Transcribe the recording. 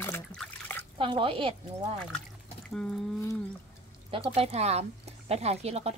ทางร้อยเอ็ดหนูว่าอยู่ แล้วก็ไปถาม ไปถ่ายคลิปแล้วก็